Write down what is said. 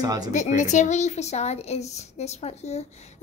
The Nativity facade is this part here.